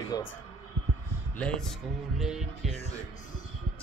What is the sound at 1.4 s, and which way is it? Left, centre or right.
Music, centre.